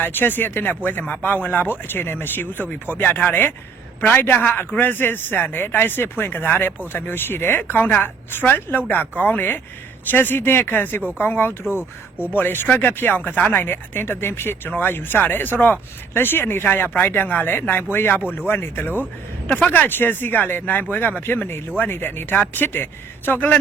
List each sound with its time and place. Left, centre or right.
0.0 s speech: left